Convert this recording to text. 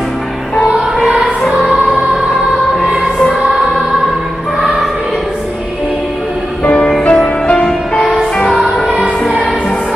For as long as I have music, as long as there's a